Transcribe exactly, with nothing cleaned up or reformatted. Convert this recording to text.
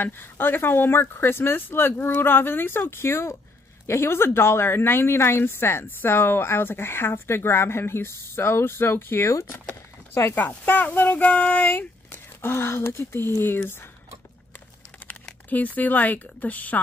Oh, look, I found one more Christmas. Look, Rudolph, isn't he so cute? Yeah, he was a dollar ninety-nine cents. So I was like, I have to grab him. He's so, so cute. So I got that little guy. Oh, look at these. Can you see like the shine?